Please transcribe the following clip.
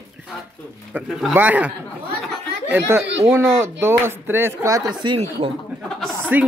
Vaya. Entonces, 1, 2, 3, 4, 5. 5.